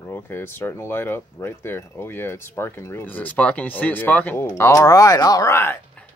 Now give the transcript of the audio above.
Okay, it's starting to light up right there. Oh yeah, it's sparking real good. Is it sparking? You see it sparking? Oh, all right, all right.